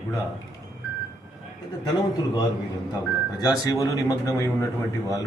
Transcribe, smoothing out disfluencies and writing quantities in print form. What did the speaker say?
కూడా పెద్ద ధనవంతులు కాదు వీళ్ళంతా కూడా ప్రజాసేవలో నిమగ్నమై ఉన్నటువంటి వాళ్ళు.